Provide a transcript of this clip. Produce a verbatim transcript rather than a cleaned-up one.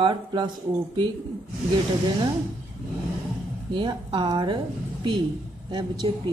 R plus O P greater than ایہہ آر پی۔ ایہہ بچے پی۔